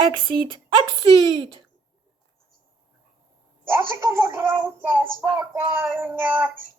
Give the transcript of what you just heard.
Exit! Exit! Ja tylko zagrałem spokojnie.